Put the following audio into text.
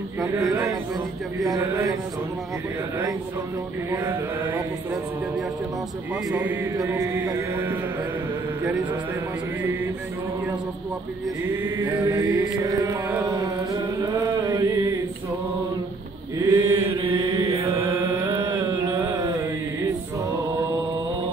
Καρπίδων ευγενή και ευδιάρετο γενέσαι των αγαθών και φιλάνθρωπων Θεών ημών, αποστρέψει και διασκεδάσαι πάσα οργή και νόσον καημόν και πεθαίνει, και ρύσασθαι ημάς εκ της επικειμένης δικαίας αυτού απειλής, και ελεήσαι ημάς. Ελέησον, Κύριε, ελέησον.